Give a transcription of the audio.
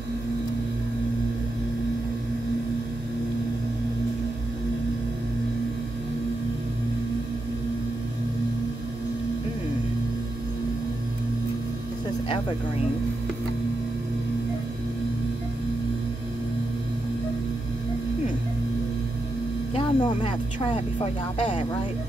This is evergreen. Y'all know I'm gonna have to try it before y'all buy it, right?